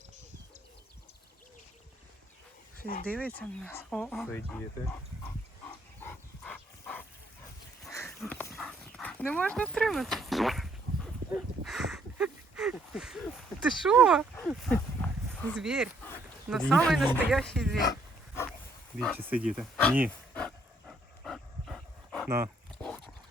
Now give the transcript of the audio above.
Щось дивиться на нас. О, о. Сидіти. Не можна втримати. Ти що? Зверь. На самый настоящий зверь. Річі, сидіти. Ні. На.